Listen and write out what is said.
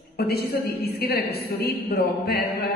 Ho deciso di scrivere questo libro per